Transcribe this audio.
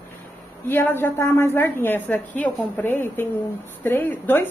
E ela já tá mais larguinha. Essa daqui eu comprei tem uns 2